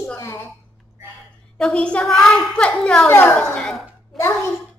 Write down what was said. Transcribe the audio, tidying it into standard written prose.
No, he's alive, but no, now he's dead. No, he's.